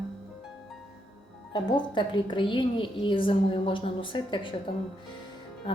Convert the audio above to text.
Або в теплій країні і зимою можна носити, якщо там.